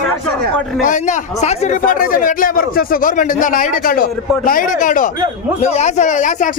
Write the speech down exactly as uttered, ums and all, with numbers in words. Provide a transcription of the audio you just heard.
ఆ, ఇందా సాక్షి రిపోర్టర్ అయితే నువ్వు ఎట్లా వర్క్ చేస్తావు గవర్నమెంట్? ఇందా నా ఐడి కార్డు, నా ఐడి కార్డు. నువ్వు యా సా- యా సాక్షి.